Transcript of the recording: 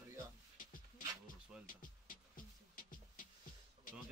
Duro, suelta. Tú no.